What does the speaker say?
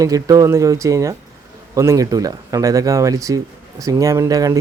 കിട്ടുമോ എന്ന് ചോദിച്ചു കഴിഞ്ഞാൽ ഒന്നും കിട്ടില്ല. കണ്ട ഇതൊക്കെ വലിച്ച് സ്വിങ്ങാമിന്റെ.